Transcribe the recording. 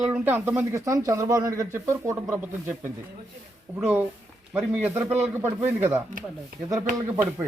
ఉంటే అంతమందికి ఇస్తాను చంద్రబాబు నాయుడు గారు చెప్పారు, కూటమి ప్రభుత్వం చెప్పింది. ఇప్పుడు మరి మీ ఇద్దరు పిల్లలకి పడిపోయింది కదా, ఇద్దరు పిల్లలకి పడిపోయింది.